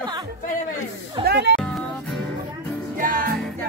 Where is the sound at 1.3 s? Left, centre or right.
Right.